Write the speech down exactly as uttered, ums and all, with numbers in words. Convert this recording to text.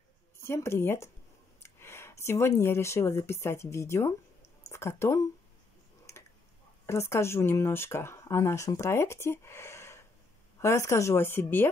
Всем привет! Сегодня я решила записать видео, в котором расскажу немножко о нашем проекте, расскажу о себе.